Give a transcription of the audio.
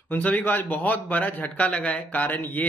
उन सभी को आज बहुत बड़ा झटका लगा है। कारण ये